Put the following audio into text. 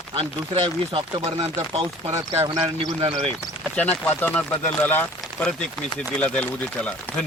आणि दुसऱ्या 20 ऑक्टोबर नंतर पाऊस परत काय होणार, निघून जाणार आहे. अचानक वातावरणात बदल झाला, परत एक मेसेज दिला जाईल उद्याच्याला. धन्यवाद.